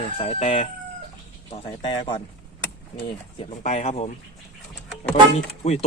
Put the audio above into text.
สายแต่ ต่อสายแต่ก่อน นี่เสียบลงไปครับผม แล้วก็มีอุ้ย